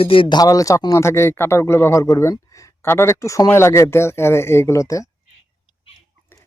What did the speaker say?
যদি ধারালো চাকু না থাকে, এই কাটারগুলো ব্যবহার করবেন। কাটার একটু সময় লাগে এতে, এইগুলোতে।